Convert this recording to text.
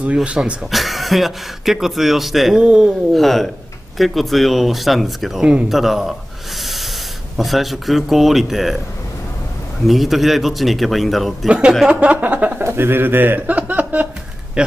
用したんですか？いや、結構通用して、はい、結構通用したんですけど、ただ、まあ、最初空港降りて、右と左どっちに行けばいいんだろうっていうぐらいのレベルで、や